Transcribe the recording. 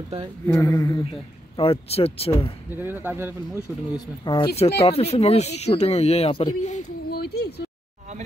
होता है, ये वाला मंदिर होता है। अच्छा अच्छा, काफी सारी फिल्मों की शूटिंग हुई इसमें। अच्छा, काफी फिल्मों की शूटिंग हुई है यहाँ पर। वो हुई थी।